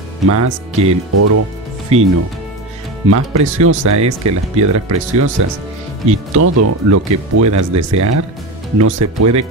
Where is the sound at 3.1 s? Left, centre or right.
Right.